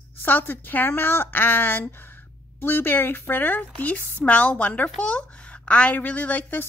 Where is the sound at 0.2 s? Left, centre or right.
Left.